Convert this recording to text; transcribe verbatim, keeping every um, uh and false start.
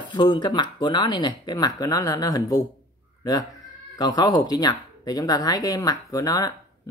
Phương cái mặt của nó này nè, cái mặt của nó là nó hình vuông, được. Còn khối hộp chữ nhật thì chúng ta thấy cái mặt của nó.